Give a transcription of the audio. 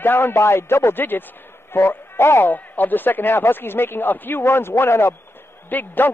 Down by double digits for all of the second half. Huskies making a few runs, one on a big dunk.